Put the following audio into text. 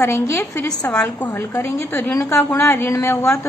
करेंगे, फिर इस सवाल को हल करेंगे। तो ऋण का गुणा ऋण में हुआ तो